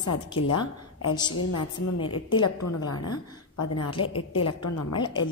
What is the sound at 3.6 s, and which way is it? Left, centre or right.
A woman's voice, left.